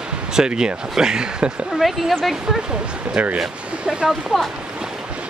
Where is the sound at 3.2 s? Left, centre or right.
Right.